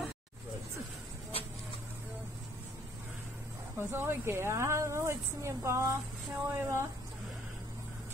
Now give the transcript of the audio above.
我说会给啊，他们会吃面包啊，要喂吗？